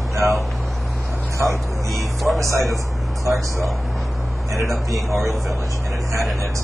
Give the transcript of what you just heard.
Now, the former site of Clarksville ended up being Oriole Village, and it had in it